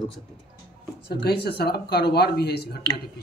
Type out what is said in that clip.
रुक सकती थी। सर, कहीं से शराब कारोबार भी है इस घटना के पीछे?